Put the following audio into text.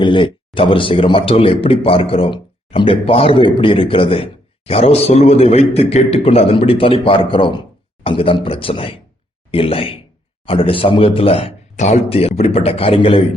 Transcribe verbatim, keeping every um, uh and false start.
தவறு செய்கிறோம். மற்றவர்களை எப்படி பார்க்கிறோம்? நம்முடைய பார்வை எப்படி இருக்கிறது? யாரோ சொல்வதை வைத்து கேட்டுக்கொண்டு அதன்படி தானே பார்க்கிறோம். அங்குதான் பிரச்சனை. இல்லை, அவருடைய சமூகத்துல தாழ்த்தி இப்படிப்பட்ட காரியங்களை.